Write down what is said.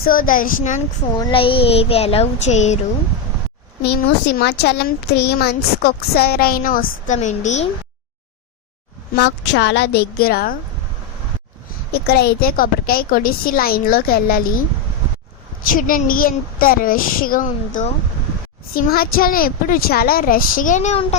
So దర్శనానికి ఫోన్లు అవి ఏవి అలౌ చేయరు. మేము సింహాచలం 3 మంత్స్కి ఒకసారి అయినా వస్తామండి. మాకు చాలా దగ్గర. ఇక్కడైతే కొబ్బరికాయ కొడిసి లైన్లోకి వెళ్ళాలి. చూడండి ఎంత రష్గా ఉందో. సింహాచలం ఎప్పుడు చాలా రష్గానే ఉంటుంది.